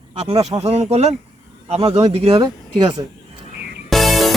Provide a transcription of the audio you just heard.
আপনারা সংশোধন করলেন, আপনার জমি বিক্রি হবে, ঠিক আছে।